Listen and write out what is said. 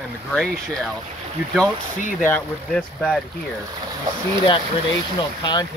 And the gray shale. You don't see that with this bed here. You see that gradational contact.